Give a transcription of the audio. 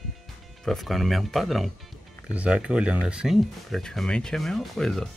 Pra ficar no mesmo padrão. Apesar que olhando assim, praticamente é a mesma coisa, ó.